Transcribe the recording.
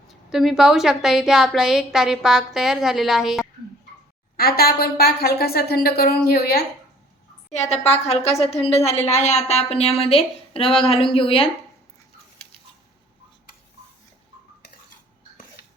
तुम्ही पाहू शकता इथे आपला एक तारी पाक तयार झालेला आहे. आता आपण पाक हलकासा थंड करून घेऊयात. आता पाक हलकासा थंड झालेला आहे. आता आपण यामध्ये रवा घालून घेऊयात.